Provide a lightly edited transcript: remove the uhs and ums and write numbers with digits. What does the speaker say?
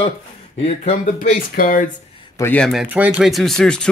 Here come the base cards. But yeah, man, 2022 Series 2.